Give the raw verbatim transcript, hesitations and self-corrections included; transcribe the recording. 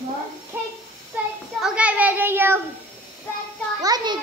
Okay, video. What did